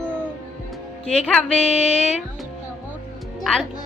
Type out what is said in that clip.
কে খাবে? আর?